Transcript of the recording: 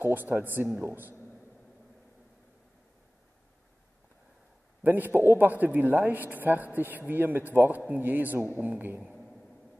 Großteils sinnlos. Wenn ich beobachte, wie leichtfertig wir mit Worten Jesu umgehen.